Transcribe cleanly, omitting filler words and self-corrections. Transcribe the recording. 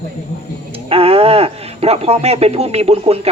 เพราะพ่อแม่เป็นผู้มีบุญคุณกับ